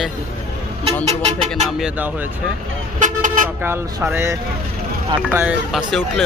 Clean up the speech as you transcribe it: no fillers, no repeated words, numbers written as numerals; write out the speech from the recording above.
বান্দরবান থেকে নামিয়ে দেওয়া হয়েছে। সকাল 8:30টায় বাসে উঠলে।